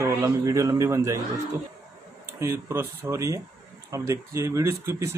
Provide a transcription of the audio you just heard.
तो वीडियो लंबी बन जाएगी दोस्तों। ये प्रोसेस हो रही है, अब देखिए वीडियो स्किप।